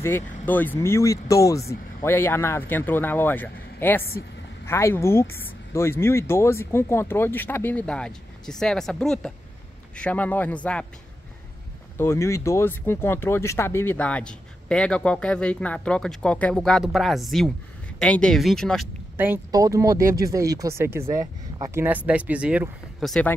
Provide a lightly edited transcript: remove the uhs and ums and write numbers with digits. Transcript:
2012. Olha aí a nave que entrou na loja. S Hilux 2012 com controle de estabilidade. Te serve essa bruta? Chama nós no zap. 2012 com controle de estabilidade. Pega qualquer veículo na troca de qualquer lugar do Brasil. Em D20 nós tem todo modelo de veículo que você quiser. Aqui nessa 10 Piseiro você vai.